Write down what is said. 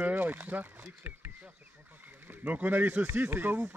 Et tout ça. Donc on a les saucisses.